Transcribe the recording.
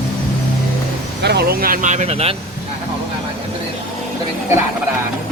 ก็ของโรงงานมาเป็นแบบนั้น ถ้าของโรงงานมาจะเป็นกระดาษธรรมดา